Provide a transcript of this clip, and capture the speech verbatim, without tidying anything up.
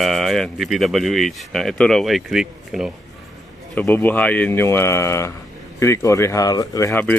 Uh, ayan, D P W H na ito raw ay creek, you know. So bubuhayin yung uh, creek o reha- rehabilitation.